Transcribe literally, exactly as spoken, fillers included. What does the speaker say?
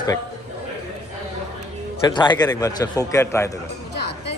चल, ट्राई कर एक बार, चल, फोर के ट्राई तो कर। मुझे आता है।